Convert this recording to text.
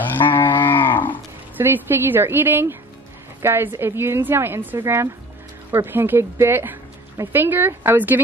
So these piggies are eating. Guys, if you didn't see on my Instagram where Pancake bit my finger, I was giving